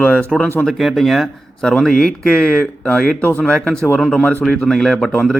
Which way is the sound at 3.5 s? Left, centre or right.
Centre.